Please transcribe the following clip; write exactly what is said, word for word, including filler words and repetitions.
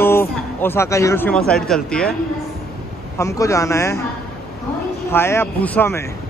तो Osaka Hiroshima side चलती है। हमको जाना है हायाबुसा में।